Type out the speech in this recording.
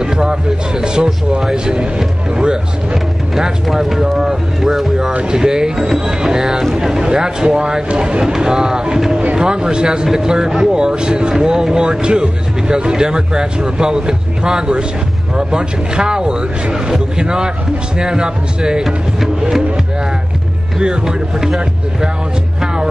The profits and socializing the risk. That's why we are where we are today, and that's why Congress hasn't declared war since World War II. It's because the Democrats and Republicans in Congress are a bunch of cowards who cannot stand up and say that we are going to protect the balance of power.